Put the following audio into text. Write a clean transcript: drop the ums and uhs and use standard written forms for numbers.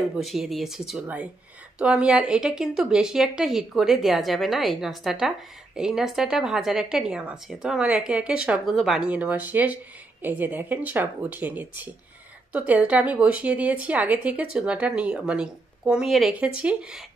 বসিয়ে দিয়েছি চুলায়। তো আমি আর এটা কিন্তু বেশি একটা হিট করে দেওয়া যাবে না এই নাস্তাটা। এই নাস্তাটা ভাজার একটা নিয়ম আছে। তো আমার একে একে সবগুলো বানিয়ে নেওয়া শেষ। এই যে দেখেন সব উঠিয়ে নিচ্ছি। তো তেলটা আমি বসিয়ে দিয়েছি আগে থেকে, চুলাটা মানে কমিয়ে রেখেছি।